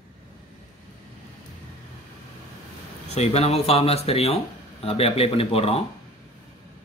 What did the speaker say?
So இப்போ நமக்கு formulas தெரியும், அதை அப்படியே அப்ளை பண்ணி போடுறோம்.